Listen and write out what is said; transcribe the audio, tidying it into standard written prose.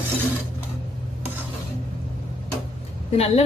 இது நல்லா